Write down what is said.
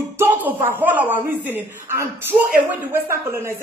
Don't overhaul our reasoning and throw away the Western colonization.